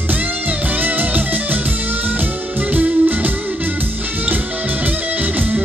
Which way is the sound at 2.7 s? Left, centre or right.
Right.